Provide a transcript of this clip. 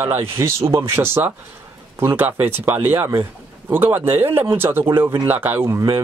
La jis ou ban m chans sa pou nou ka fè ti pale a, men Ougan Wadner, e lè moun sa yo tankou lè yo vin lakay ou menm.